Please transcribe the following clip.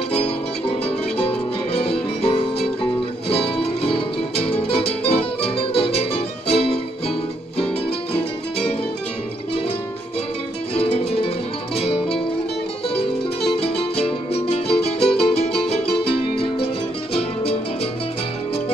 (no speech)